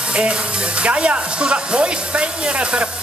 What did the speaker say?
E Gaia, scusa, puoi spegnere per